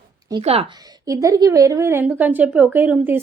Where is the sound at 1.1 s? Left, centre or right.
Right.